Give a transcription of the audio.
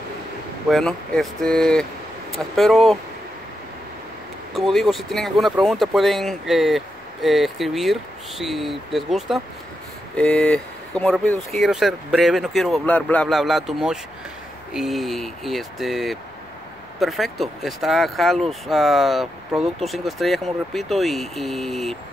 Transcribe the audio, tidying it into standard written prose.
Bueno, espero, como digo, si tienen alguna pregunta pueden escribir si les gusta. Como repito, quiero ser breve, no quiero hablar bla bla bla too much. Y perfecto, está acá los productos 5 estrellas, como repito, y